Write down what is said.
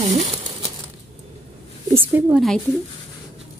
इस पर भी बनाई थी।